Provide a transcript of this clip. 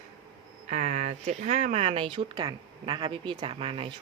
75มาในชุดกันนะคะพี่ๆจ๋ามาใน